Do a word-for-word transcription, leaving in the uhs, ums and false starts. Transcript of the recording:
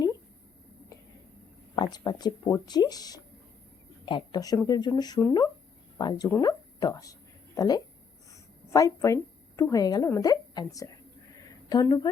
পাঁচ পাঁচে পঁচিশ, এক দশমিকের জন্য শূন্য, পাঁচ দুগুণা দশ, তাহলে five point two হয়ে গেল আমাদের অ্যান্সার। ধন্যবাদ।